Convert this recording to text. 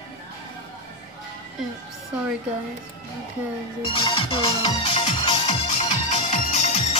Sorry guys, because it was so long.